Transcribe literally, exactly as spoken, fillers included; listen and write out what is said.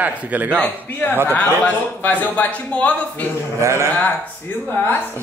Que fica legal? Black Piano. Ah, Roda preta. Fazer, fazer o Batmóvel, filho. É, né? Ah, se lasca.